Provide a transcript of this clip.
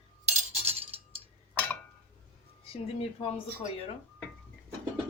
Şimdi mirepoix'umuzu koyuyorum.